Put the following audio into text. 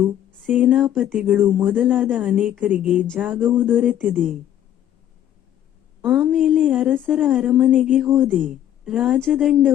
ಸೇನಾಪತಿಗಳು ಮೊದಲಾದ ಅನೇಕರಿಗೆ ಜಾಗವು ದೊರೆತಿದೆ. ಆಮೇಲೆ ಅರಸರ ಅರಮನೆಗೆ ಹೋದೆ. ರಾಜದಂಡ.